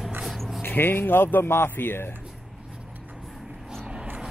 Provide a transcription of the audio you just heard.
King of the Mafia.